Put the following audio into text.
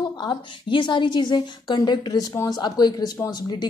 तो आप ये सारी चीज़ें, कंडक्ट रिस्पॉन्स, आपको एक रिस्पॉन्सिबिलिटी।